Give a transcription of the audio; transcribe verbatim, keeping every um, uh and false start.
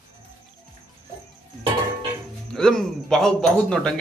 एकदम बहुत बहुत नौटंकी।